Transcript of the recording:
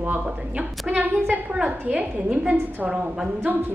좋아하거든요. 그냥 흰색 폴라티에 데님 팬츠처럼 완전